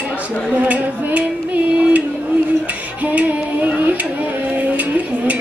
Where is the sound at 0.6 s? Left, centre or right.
Right.